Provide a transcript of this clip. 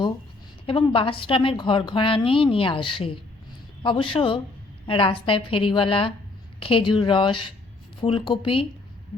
এবং বাস ট্রামের ঘরঘরানি নিয়ে আসে। অবশ্য রাস্তায় ফেরিওয়ালা খেজুর রস, ফুলকপি।